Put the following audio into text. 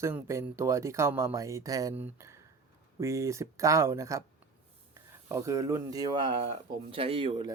ซึ่งเป็นตัวที่เข้ามาใหม่แทน V19 นะครับ ก็คือรุ่นที่ว่าผมใช้อยู่